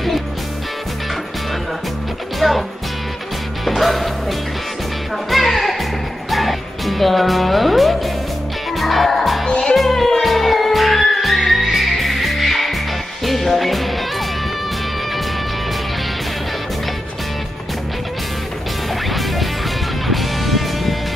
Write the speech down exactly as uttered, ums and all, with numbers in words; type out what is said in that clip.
No. Dos. He's ready.